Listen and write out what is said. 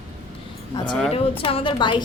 আচ্ছা, এটা হচ্ছে আমাদের 22।